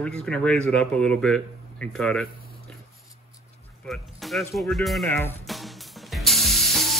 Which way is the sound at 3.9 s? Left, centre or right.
Centre.